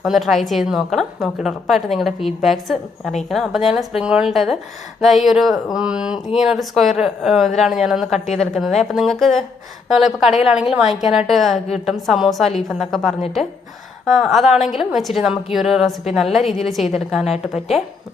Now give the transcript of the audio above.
ഒന്ന് ട്രൈ ചെയ്ത് നോക്കണം. നോക്കിയിട്ട് ഉറപ്പായിട്ട് നിങ്ങളുടെ ഫീഡ്ബാക്ക്സ് അറിയിക്കണം. അപ്പോൾ ഞാൻ സ്പ്രിംഗ് റോളിന്റേത് ഈ ഒരു ഇങ്ങനൊരു സ്ക്വയർ ഇതിലാണ് ഞാനൊന്ന് കട്ട് ചെയ്തെടുക്കുന്നത്. അപ്പോൾ നിങ്ങൾക്ക് നമ്മളിപ്പോൾ കടയിലാണെങ്കിലും വാങ്ങിക്കാനായിട്ട് കിട്ടും സമോസ ലീഫ് എന്നൊക്കെ പറഞ്ഞിട്ട്. അതാണെങ്കിലും വെച്ചിട്ട് നമുക്ക് ഈ ഒരു റെസിപ്പി നല്ല രീതിയിൽ ചെയ്തെടുക്കാനായിട്ട് പറ്റിയ.